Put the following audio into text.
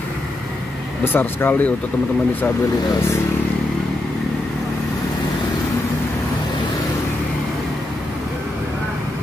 Besar sekali untuk teman-teman disabilitas.